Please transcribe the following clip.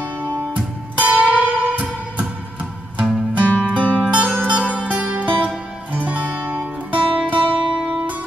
(no speech)